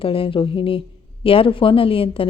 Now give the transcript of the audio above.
ರೋಹಿಣಿ. ಯಾರು ಫೋನಲ್ಲಿ ಅಂತಾನೆ.